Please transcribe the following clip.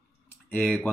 Cuando